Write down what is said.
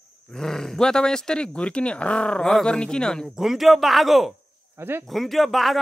बुवा तपाईँ यसरी घुर्किने हर हर गर्ने किन? घुम्ट्यो बाघ हो। हजुर, घुम्ट्यो बाघ।